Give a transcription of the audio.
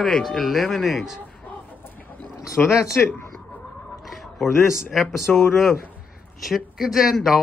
Eggs, 11 eggs. So that's it for this episode of Chickens and Dolls.